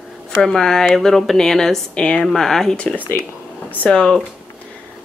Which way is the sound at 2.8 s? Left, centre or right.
Centre.